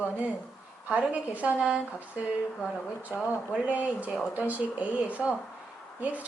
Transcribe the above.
이거는 바르게 계산한 값을 구하라고 했죠. 원래 이제 어떤 식 A에서 2x.